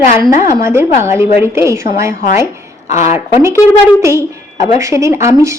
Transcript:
রান্না আমাদের বাঙালি বাড়িতে এই সময় হয়। আর অনেকের বাড়িতেই আবার সেদিন আমিষ।